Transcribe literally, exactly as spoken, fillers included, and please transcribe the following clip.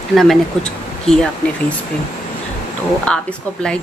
ना मैंने कुछ किया अपने फेस पे। तो आप इसको अप्लाई।